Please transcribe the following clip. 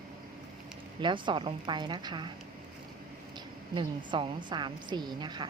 แล้วสอดลงไปนะคะ1 2 3 4นะคะ